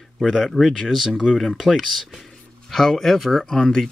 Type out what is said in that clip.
where that ridge is and glue it in place. However, on the